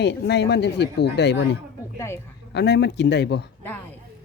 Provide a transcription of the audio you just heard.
ในมันจังสิปลูกได้บ่นี่ ปลูกได้ค่ะ เอาในมันกินได้บ่ ได้